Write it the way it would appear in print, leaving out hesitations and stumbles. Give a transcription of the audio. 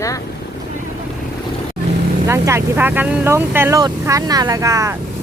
นะ หลังจากที่พากันลงแต่โหลดคันน่ะแล้วก็